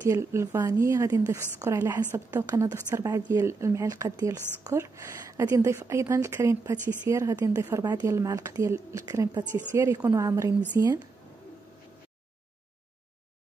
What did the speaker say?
ديال ال vanille، غادي نضيف السكر على حسب الذوق، أنا ضفت 4 ديال المعالق ديال السكر. غادي نضيف أيضا ال crème pâtissière، غادي نضيف 4 ديال المعالق ديال ال crème pâtissière يكونوا عامرين مزيان.